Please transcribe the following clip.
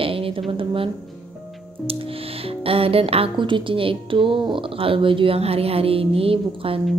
Ya ini teman-teman. Dan aku cucinya itu kalau baju yang hari-hari ini bukan.